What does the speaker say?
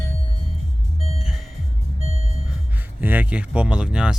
Ніяких помилок, нюансів.